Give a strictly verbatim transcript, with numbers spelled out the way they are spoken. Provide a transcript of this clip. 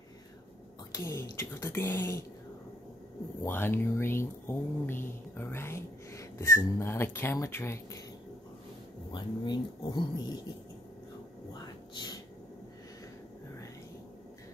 Okay, trick of the day. One ring only, alright? This is not a camera trick. One ring only. Watch. Alright.